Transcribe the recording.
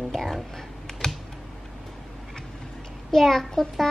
Ya, aku tahu.